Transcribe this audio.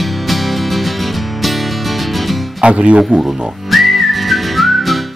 Αγριογούρουνο.